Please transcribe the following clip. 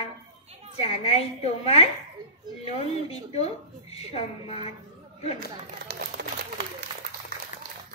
জানাই তোমায় নন্দিত সম্মান। ধন্যবাদ।